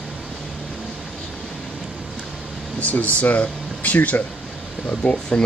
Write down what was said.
This is pewter that I bought from